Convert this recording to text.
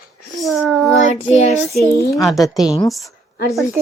What they are saying are the things are the